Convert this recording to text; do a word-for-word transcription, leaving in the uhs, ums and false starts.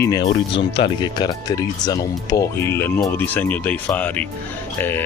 Linee orizzontali che caratterizzano un po' il nuovo disegno dei fari eh,